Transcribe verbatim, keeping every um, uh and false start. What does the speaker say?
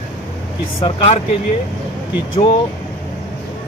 कि सरकार के लिए कि जो।